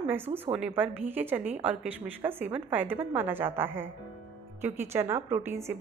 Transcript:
महसूस होने पर भीगे चने और किशमिश का सेवन फायदेमंद माना जाता है, क्योंकि चना प्रोटीन से।